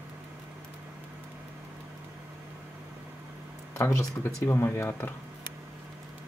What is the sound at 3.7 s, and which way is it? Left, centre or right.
Speech, left.